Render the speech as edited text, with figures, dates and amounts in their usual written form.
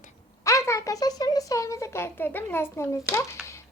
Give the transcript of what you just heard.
Evet arkadaşlar, şimdi şeyimizi getirdim, nesnemizi.